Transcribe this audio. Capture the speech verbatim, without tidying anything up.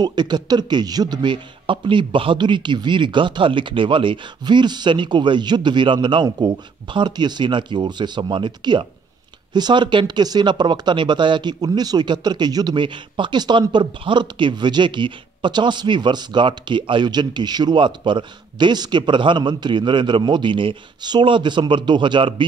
इकहत्तर के युद्ध में अपनी बहादुरी की वीर गाथा लिखने वाले वीर सैनिकों व युद्ध वीरांगनाओं को भारतीय सेना की ओर से सम्मानित किया। हिसार कैंट के सेना प्रवक्ता ने बताया कि उन्नीस सौ इकहत्तर के युद्ध में पाकिस्तान पर भारत के विजय की पचासवीं वर्षगांठ के आयोजन की शुरुआत पर देश के प्रधानमंत्री नरेंद्र मोदी ने सोलह दिसंबर दो हज़ार बीस।